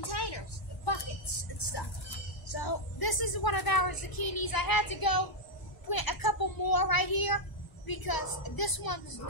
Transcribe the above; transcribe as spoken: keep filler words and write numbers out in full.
Containers, buckets, and stuff. So this is one of our zucchinis. I had to go plant a couple more right here because this one's